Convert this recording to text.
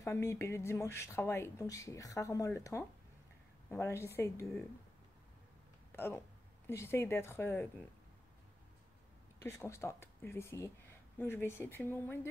Famille, puis le dimanche je travaille, donc j'ai rarement le temps. Voilà, j'essaye de... Pardon. J'essaye d'être plus constante. Je vais essayer. Donc je vais essayer de filmer au moins deux.